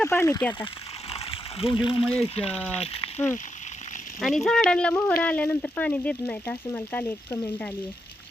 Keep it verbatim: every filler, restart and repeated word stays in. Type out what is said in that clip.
पाणी ते आता? गोंडी मामा यायच्यात. हम्म. आणि झाडांना मोहर आल्यानंतर पाणी देत नाहीत, असं मला काल एक कमेंट आली आहे.